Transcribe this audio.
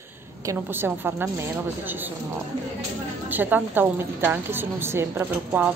Che non possiamo farne a meno perché c'è tanta umidità, anche se non sempre, però qua.